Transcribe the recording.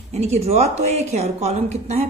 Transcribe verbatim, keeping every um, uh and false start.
यानी कि रॉ तो एक है और कॉलम कितना है?